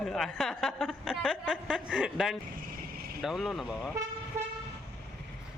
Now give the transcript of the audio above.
డౌన్లో ఉన్నా బావా.